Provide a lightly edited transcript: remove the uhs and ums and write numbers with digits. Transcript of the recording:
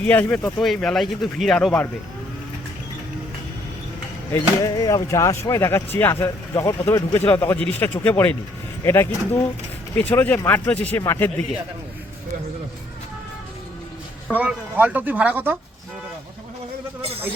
এগিয়ে আসবে তত এই মেলায় কিন্তু ভিড় আরও বাড়বে। এই যে আমি যাওয়ার সময় দেখাচ্ছি, আসা যখন প্রথমে ঢুকেছিলাম তখন জিনিসটা চোখে পড়েনি। এটা কিন্তু পেছনে যে মাঠ রয়েছে সেই মাঠের দিকে। হলটা অব্দি ভাড়া কত?